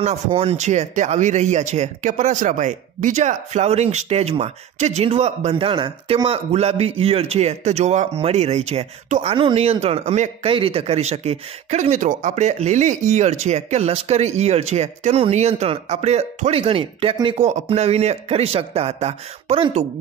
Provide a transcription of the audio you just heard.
Phone છે તે આવી રહ્યા છે કે પરાશરાભાઈ, બીજા ફ્લાવરિંગ સ્ટેજમાં જે જીંડવા બંધાણા તેમાં ગુલાબી ઈયળ છે તે જોવા મળી રહી છે, તો આનું નિયંત્રણ અમે કઈ રીતે કરી શકીએ? ખેડૂત મિત્રો, આપણે લીલી ઈયળ છે કે લશ્કરી ઈયળ છે તેનું નિયંત્રણ આપણે થોડી ઘણી ટેકનિકો અપનાવીને કરી શકતા હતા, પરંતુ